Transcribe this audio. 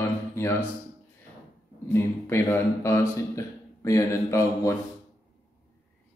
Ja niin pidän taas sitten pienen tauon.